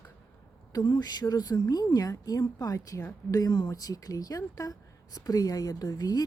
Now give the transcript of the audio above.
Тому що розуміння і емпатія до емоцій клієнта сприяє довір'ю.